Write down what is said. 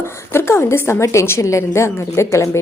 துர்கா வந்து செம்ம டென்ஷன்ல இருந்து அங்கேருந்து கிளம்பி.